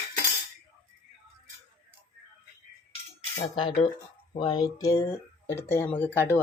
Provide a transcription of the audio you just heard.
കടു വഴറ്റിയത് എടുത്ത് നമുക്ക് കടു.